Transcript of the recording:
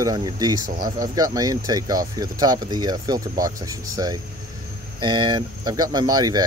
On your diesel. I've got my intake off here, the top of the filter box, I should say, and I've got my Mityvac